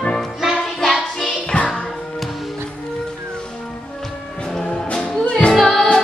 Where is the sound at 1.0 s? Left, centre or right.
Centre.